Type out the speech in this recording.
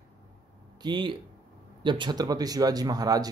कि जब छत्रपति शिवाजी महाराज।